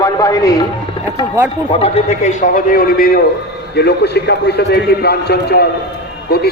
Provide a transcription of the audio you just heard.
বাহিনী এখন ভরপুর। কথাটি থেকে সহজেই অনুমেয় যে লোকশিক্ষা পরিষদের একটি প্রাণচঞ্চল। গতি।